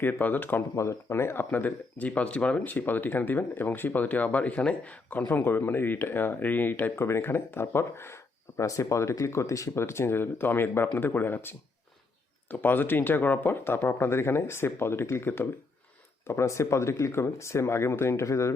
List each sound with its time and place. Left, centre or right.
0.0 s speech: left
0.8 s speech: left
1.5 s speech: left
2.6 s speech: left
5.3 s speech: left
8.5 s speech: left